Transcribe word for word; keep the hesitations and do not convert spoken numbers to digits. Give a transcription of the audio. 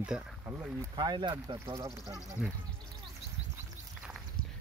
అంతే. అల్ల ఈ కాయలే అంత తోతాపురి కాయలు.